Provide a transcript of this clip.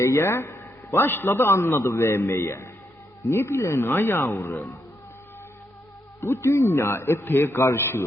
Başladı anladıvermeye. Ne bilen ha yavrum? Bu dünya epey karışık.